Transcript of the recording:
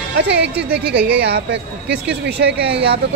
अच्छा, एक चीज़ देखी गई है यहाँ पे, किस किस विषय के हैं यहाँ पे?